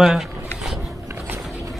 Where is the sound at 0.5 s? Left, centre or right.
Centre.